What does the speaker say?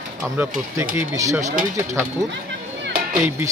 আমরা প্রত্যেকেই বিশ্বাস করি যে ঠাকুর এই।